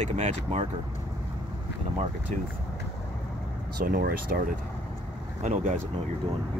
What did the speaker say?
Take a magic marker and I mark a tooth so I know where I started. I know guys that know what you're doing. You